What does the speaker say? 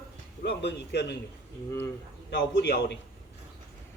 ลองเบิ่งอีกเทื่อหนึงนี่ เจ้าผู้เดียวนี่